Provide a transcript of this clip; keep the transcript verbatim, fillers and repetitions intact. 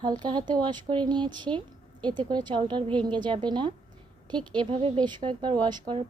হালকা হাতে ওয়াশ করে নিয়েছি, এতে করে চাউলটা ভেঙে যাবে না। ঠিক এভাবে বেশ কয়েকবার ওয়াশ করার।